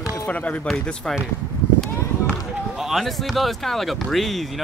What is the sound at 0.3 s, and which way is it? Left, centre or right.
Speech, centre.